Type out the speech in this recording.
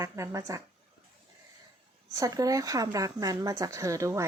รักนั้นมาจาก ฉันก็ได้ความรักนั้นมาจากเธอด้วย